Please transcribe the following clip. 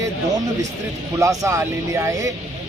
दोन विस्तृत खुलासा आलेली आहे.